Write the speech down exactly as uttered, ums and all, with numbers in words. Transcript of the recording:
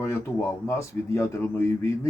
Порятував нас від ядерної війни.